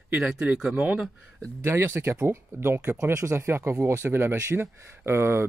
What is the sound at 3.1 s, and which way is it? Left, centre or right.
Speech, right.